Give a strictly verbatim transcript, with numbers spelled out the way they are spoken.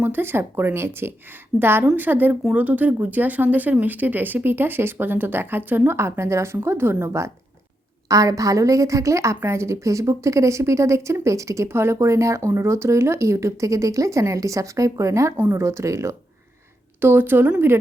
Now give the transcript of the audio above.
মধ্যে সার্ভ করে নিয়েছি। দারুণ স্বাদের গুঁড়ো দুধের গুজিয়া সন্দেশের মিষ্টির রেসিপিটা শেষ পর্যন্ত দেখার জন্য আপনাদের অসংখ্য ধন্যবাদ। আর ভালো লেগে থাকলে আপনারা যদি ফেসবুক থেকে রেসিপিটা দেখছেন, পেজটিকে ফলো করে নেওয়ার অনুরোধ রইল। ইউটিউব থেকে দেখলে চ্যানেলটি সাবস্ক্রাইব করে নেওয়ার অনুরোধ রইল। তো চলুন ভিডিও।